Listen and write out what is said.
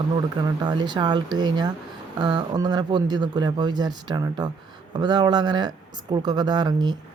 കൊടുക്കണം കേട്ടോ. അല്ലെങ്കിൽ ഷാളിട്ട് കഴിഞ്ഞാൽ ഒന്നിങ്ങനെ പൊന്തി നിൽക്കില്ല, അപ്പോൾ വിചാരിച്ചിട്ടാണ് കേട്ടോ. അപ്പോൾ ഇത് അവളങ്ങനെ സ്കൂൾക്കൊക്കെ ഇതാ ഇറങ്ങി.